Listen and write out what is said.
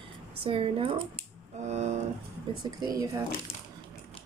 So now, basically you have